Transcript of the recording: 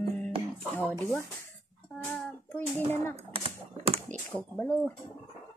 Oh, di ba? Pwede na na. Di ko balo.